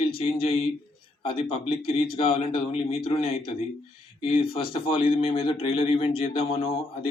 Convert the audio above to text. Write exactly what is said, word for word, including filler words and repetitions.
Change అయ్యి అది పబ్లిక్కి రీచ్ కావాలంటే అది ఓన్లీ మీ త్రూనే అవుతుంది. ఈ first of all ఇది మేము ఏదో ట్రైలర్ ఈవెంట్ చేద్దామనో అది.